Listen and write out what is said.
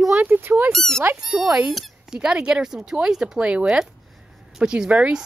You want the toys? She likes toys. You got to get her some toys to play with. But she's very